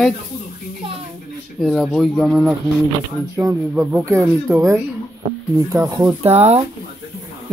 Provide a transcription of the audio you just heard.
יאללה בואי גם אנחנו נלך לישון, ובבוקר נתעורר, ניקח אותה.